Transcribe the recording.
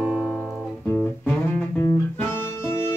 (no speech)